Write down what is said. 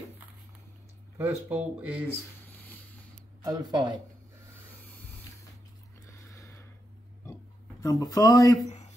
First ball is 05. Number 5.